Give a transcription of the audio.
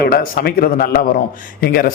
விட சமைக்கிறது நல்லா வரும். எங்கள்.